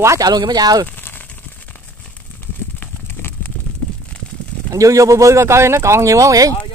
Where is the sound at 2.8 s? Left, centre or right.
Left.